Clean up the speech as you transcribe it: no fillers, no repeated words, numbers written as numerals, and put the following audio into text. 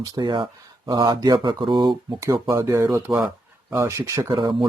ಸಂಸ್ಥೆಯ ಅಧ್ಯಾಪಕರು, ಮುಖ್ಯೋಪಾಧ್ಯಾಯರು ಅಥವಾ ಶಿಕ್ಷಕರ ಮೂಲಕ.